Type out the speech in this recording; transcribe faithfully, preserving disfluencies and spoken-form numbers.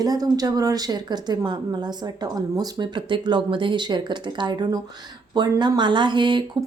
तुमच्याबरोबर शेअर करते. मा मला असं वाटतं ऑलमोस्ट मी प्रत्येक ब्लॉगमध्ये हे शेअर करते का, I don't know, पण ना मला हे खूप.